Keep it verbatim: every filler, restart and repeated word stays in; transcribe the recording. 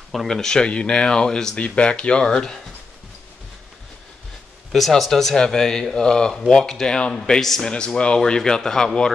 What I'm gonna show you now is the backyard. This house does have a uh, walk down basement as well, where you've got the hot water.